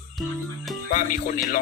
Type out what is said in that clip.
ว่ามีคนเห็นรอง